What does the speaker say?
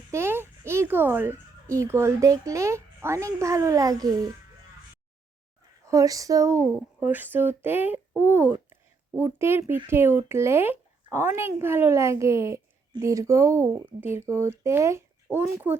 তে eagle, eagle দেখলে অনেক ভালো লাগে। হর্ষ উ, হর্ষউতে উট, উটের পিঠে উঠলে অনেক ভালো লাগে। দীর্ঘ উ, দীর্ঘ উতে।